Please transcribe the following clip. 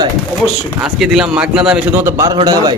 অবশ্যই। আজকে দিলাম মাগনা দামে শুধুমাত্র 1200 টাকা ভাই।